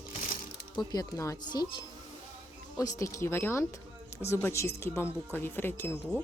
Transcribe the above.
По 15. Ось такий варіант. Зубочистки бамбукові Фрекен Бок.